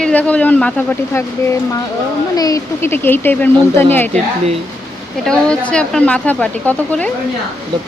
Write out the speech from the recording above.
দেখাবো যেমন মাথা পাটি থাকবে, মানে এই টুকিটাকি এই টাইপের মুলতানি আইটেম। এটা হচ্ছে আপনার মাথা পাটি, কত করে? এটা।